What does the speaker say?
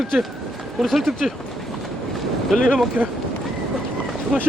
특집, 우리 설 특집 열리게 먹게.